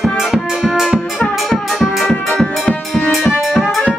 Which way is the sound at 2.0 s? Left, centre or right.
Centre.